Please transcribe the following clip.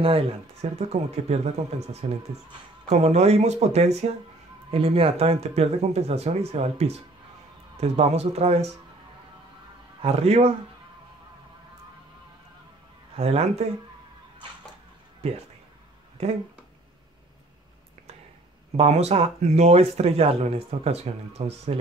Adelante, ¿cierto? Como que pierda compensación. Entonces, como no dimos potencia, él inmediatamente pierde compensación y se va al piso. Entonces vamos otra vez arriba, adelante, pierde. ¿Ok? Vamos a no estrellarlo en esta ocasión. Entonces el